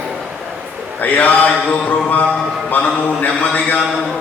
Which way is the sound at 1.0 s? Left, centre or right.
Left.